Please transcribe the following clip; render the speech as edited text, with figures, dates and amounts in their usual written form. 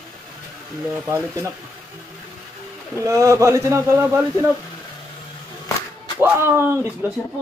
Ala, palit siya nak. Ala, palit siya nak. Ala, palit siya nak. Wow, disgrasya po.